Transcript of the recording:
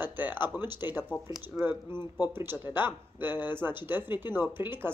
A bome ćete i da popričate, da. Znači, definitivno prilika.